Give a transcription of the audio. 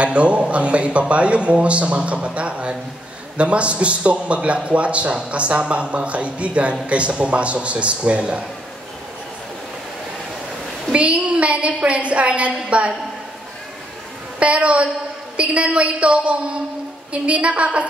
Ano ang maipapayo mo sa mga kabataan na mas gustong maglakwatsa kasama ang mga kaibigan kaysa pumasok sa eskwela? Being many friends are not bad. Pero tignan mo ito kung hindi nakakasama.